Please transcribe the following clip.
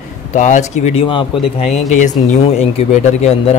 तो आज की वीडियो में आपको दिखाएंगे कि इस न्यू इंक्यूबेटर के अंदर।